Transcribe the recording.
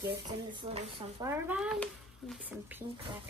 Gift in this little sunflower bag with some pink wrapping.